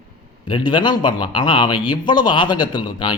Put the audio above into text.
ரெண்டு வேணாலும் பண்ணலாம். ஆனால் அவன் எவ்வளவு ஆதங்கத்தில் இருக்கான்,